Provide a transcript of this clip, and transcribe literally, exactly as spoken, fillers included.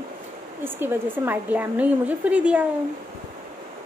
इसकी वजह से माई ग्लैम ने ये मुझे फ्री दिया है।